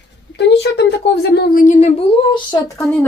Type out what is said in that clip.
То нічого там такого в замовленні не було, ще тканина.